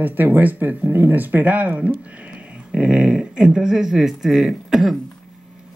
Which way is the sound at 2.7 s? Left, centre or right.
Centre.